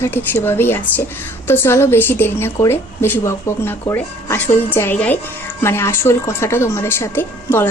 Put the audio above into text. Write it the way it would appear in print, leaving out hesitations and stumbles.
ঠিক সেভাবেই আসছে। তো চলো বেশি দেরি না করে, বেশি বকবক না করে আসল জায়গায়, মানে আসল কথাটা তোমাদের সাথে বলা।